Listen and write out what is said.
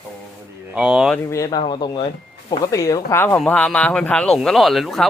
ตรงพอดีเลย อ๋อ GPS มาตรงเลย ปกติลูกค้าผมพามามันพาหลงตลอดเลยลูกค้า